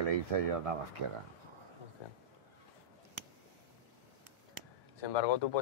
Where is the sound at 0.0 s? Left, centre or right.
Right.